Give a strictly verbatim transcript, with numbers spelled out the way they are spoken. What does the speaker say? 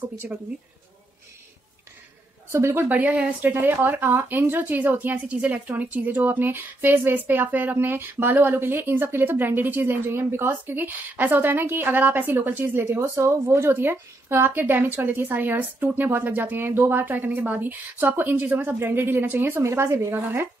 को पीछे कर दूंगी। सो, बिल्कुल बढ़िया हेयर स्ट्रेटनर है। और आ, इन जो चीज़ें होती हैं, ऐसी चीज़ें, इलेक्ट्रॉनिक चीज़ें जो अपने फेस वेस पे या फिर अपने बालों वालों के लिए, इन सब के लिए तो ब्रांडेड ही चीज़ लेनी चाहिए। Because क्योंकि ऐसा होता है ना कि अगर आप ऐसी लोकल चीज़ लेते हो सो वो जो होती है आपके डैमेज कर देती है, सारे हेयर्स टूटने बहुत लग जाते हैं दो बार ट्राई करने के बाद ही। सो आपको इन चीज़ों में सब ब्रांडेड ही लेना चाहिए। सो मेरे पास ये वेगा का है।